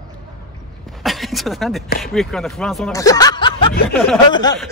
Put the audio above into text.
ちょっとなんで植木君の不安そうな顔してるの。